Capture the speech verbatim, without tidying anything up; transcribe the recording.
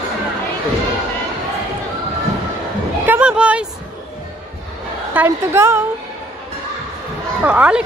Come on, boys. Time to go. Oh, Alex.